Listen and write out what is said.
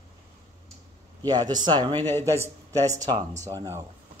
Yeah, the same. I mean, there's tons, I know.